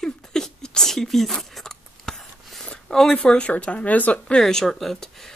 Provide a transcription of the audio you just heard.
The heebie-jeebies. Only for a short time. It was very short-lived.